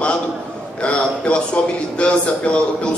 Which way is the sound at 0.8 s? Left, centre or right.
Left.